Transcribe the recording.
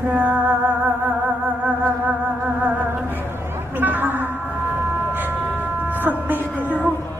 รา มินทา ฟังแม่นะลูก